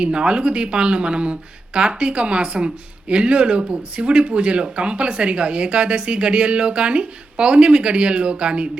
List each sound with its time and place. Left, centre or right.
0.0 s speech: right